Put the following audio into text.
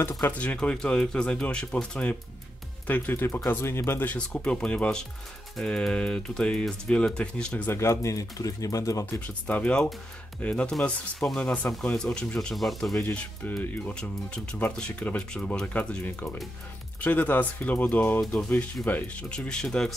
Elementów karty dźwiękowej, które znajdują się po stronie tej, której tutaj pokazuję, nie będę się skupiał, ponieważ tutaj jest wiele technicznych zagadnień, których nie będę Wam tutaj przedstawiał. Natomiast wspomnę na sam koniec o czymś, o czym warto wiedzieć i czym warto się kierować przy wyborze karty dźwiękowej. Przejdę teraz chwilowo do wyjść i wejść. Oczywiście, tak jak